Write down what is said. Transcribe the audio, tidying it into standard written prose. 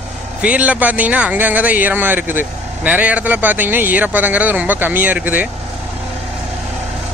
ஃபீல்டில் பார்த்தீங்கன்னா அங்கங்கே தான் ஈரமாக இருக்குது. நிறைய இடத்துல பார்த்தீங்கன்னா ஈரப்பதங்கிறது ரொம்ப கம்மியாக இருக்குது.